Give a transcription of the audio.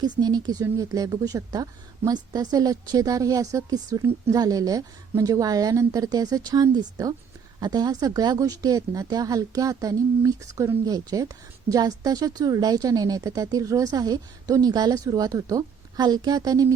किसणीने किसून घेतलं आहे. बघू शकता, मस्त असं लच्छेदार हे असं किसून झालेलं आहे, म्हणजे वाळल्यानंतर ते असं छान दिसतं. आता ह्या सगळ्या गोष्टी आहेत ना, त्या हलक्या हाताने मिक्स करून घ्यायच्या आहेत. जास्त अशा चुरडायच्या नाही, नाही तर त्यातील रस आहे तो निघायला सुरुवात होतो. हलक्या हाताने.